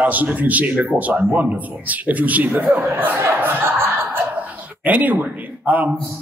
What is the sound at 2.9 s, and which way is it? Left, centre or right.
Speech, right.